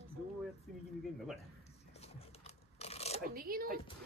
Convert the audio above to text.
どうやって右抜けんのこれ。右の。